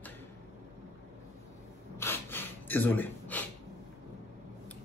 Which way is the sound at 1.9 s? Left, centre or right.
Centre.